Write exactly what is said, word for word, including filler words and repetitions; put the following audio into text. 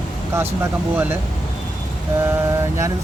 കാശുണ്ടാക്കാൻ പോവല്ലേ. ഞാനിത്.